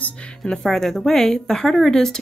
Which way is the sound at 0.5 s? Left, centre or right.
Centre.